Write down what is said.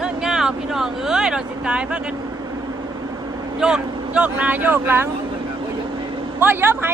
เงาพี่น้องเอ้ยเราสิตายพากัน โยกโยกหน้าโยกหลัง บ่เยอะไผ.